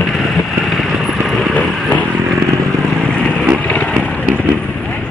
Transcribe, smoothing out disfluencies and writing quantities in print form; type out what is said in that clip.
(no speech)